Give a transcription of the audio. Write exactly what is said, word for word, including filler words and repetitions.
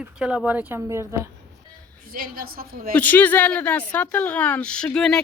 Yubkalar bor ekan bu yerda. üç yüz elliden satılıver. uch yuz ellikdan sotilgan shu go'nak.